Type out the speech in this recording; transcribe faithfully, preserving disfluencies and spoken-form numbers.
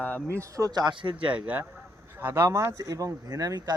মিশ্র চাষের জায়গা সাদা মাছ এবং ভেনামি।